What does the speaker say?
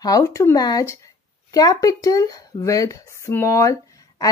How to match capital with small.